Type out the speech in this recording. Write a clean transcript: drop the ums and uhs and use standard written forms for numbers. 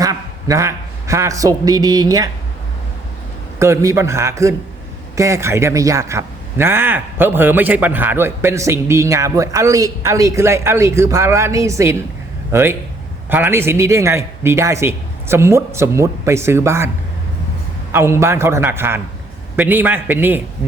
ครับนะฮะหากสุขดีๆเงี้ย เกิดมีปัญหาขึ้น แก้ไขได้ไม่ยากครับนะเผลอๆไม่ใช่ปัญหาด้วย เป็นสิ่งดีงามด้วยอลิอลิคืออะไรอลิคือภาระหนี้สินเฮ้ยภาระหนี้สินดีได้ยังไง ดีได้สิสมมติไปซื้อบ้าน เอาบ้านเข้าธนาคาร เป็นหนี้ไหมเป็นหนี้